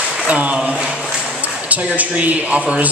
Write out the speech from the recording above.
Tigertree offers